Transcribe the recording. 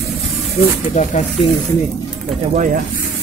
Yuk kita casting di sini, kita coba ya.